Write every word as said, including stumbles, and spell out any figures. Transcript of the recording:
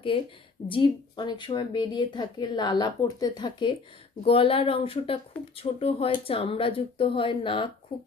জিভ অনেক সময় বেরিয়ে থাকে, লালা পড়তে থাকে, গলার অংশটা খুব ছোট হয়, চামড়াযুক্ত হয়, নাক খুব।